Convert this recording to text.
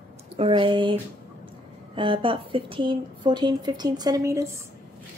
Or a about 14, 15 centimeters.